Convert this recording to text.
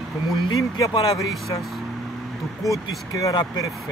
Como un limpiaparabrisas, tu cutis quedará perfecta.